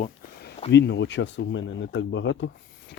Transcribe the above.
Вільного часу в мене не так багато.